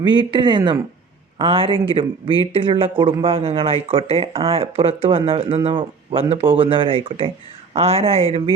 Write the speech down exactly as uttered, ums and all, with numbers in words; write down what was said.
വീട്ടിൽ നിന്നും ആരെങ്കിലും, വീട്ടിലുള്ള കുടുംബാംഗങ്ങളായിക്കോട്ടെ, പുറത്ത് വന്ന നിന്ന് വന്നു പോകുന്നവരായിക്കോട്ടെ, ആരായാലും.